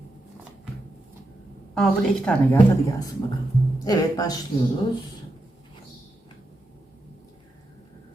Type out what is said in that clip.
Aa, buraya iki tane geldi. Hadi gelsin bakalım. Evet, başlıyoruz.